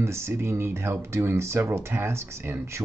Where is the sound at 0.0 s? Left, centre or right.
Right.